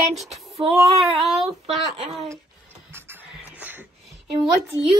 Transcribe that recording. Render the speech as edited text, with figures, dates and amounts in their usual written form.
Benched 405. And what do you